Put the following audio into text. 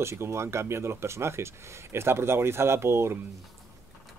Y cómo van cambiando los personajes. Está protagonizada por